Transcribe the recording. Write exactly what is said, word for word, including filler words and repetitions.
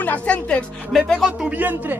Una Semtex, me pego tu vientre.